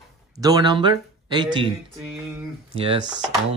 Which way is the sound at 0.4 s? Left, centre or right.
Centre.